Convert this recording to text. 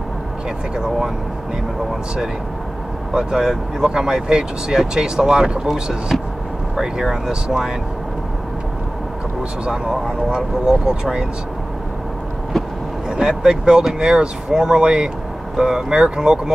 Can't think of the name of the one city. But you look on my page, you'll see I chased a lot of cabooses right here on this line. Caboose was on a lot of the local trains. And that big building there is formerly the American Locomotive.